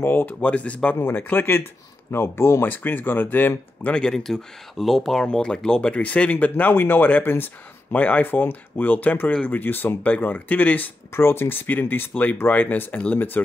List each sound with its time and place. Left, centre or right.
0.0 s speech: left
0.9 s speech: left
2.7 s speech: left
3.9 s speech: centre
11.1 s speech: left